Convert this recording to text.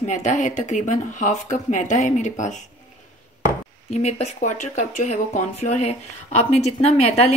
मैदा है, तकरीबन half cup मैदा है मेरे पास। ये मेरे पास क्वार्टर कप जो है वो कॉर्नफ्लोर है। आपने जितना मैदा।